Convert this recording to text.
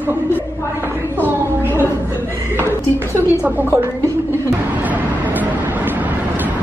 뒤축이 자꾸 걸리네.